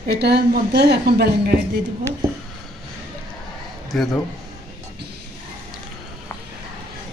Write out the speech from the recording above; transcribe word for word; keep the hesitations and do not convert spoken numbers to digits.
এটার মধ্যে এখন ব্লেন্ডারে দিয়ে দেবো। দিয়ে দাও।